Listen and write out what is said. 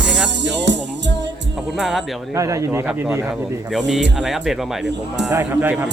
โอเคครับเดี๋ยวผมขอบคุณมากครับเดี๋ยววันนี้ ได้ยินดีครับ ขอตัวกลับก่อนนะครับ ยินดีครับยินดีครับ เดี๋ยวมีอะไรอัปเดตมาใหม่เดี๋ยวผมมา ได้ครับได้ครับ เก็บ